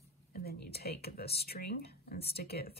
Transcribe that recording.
And then you take the string and stick it